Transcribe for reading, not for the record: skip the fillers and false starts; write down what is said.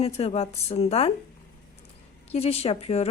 Tığ battısından giriş yapıyorum.